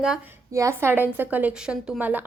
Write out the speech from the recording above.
या साड्यांचं कलेक्शन तुम्हाला.